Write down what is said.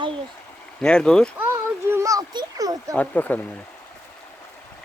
Hayır. Nerede olur? Aa, ucuma atayım mı? At bakalım öyle.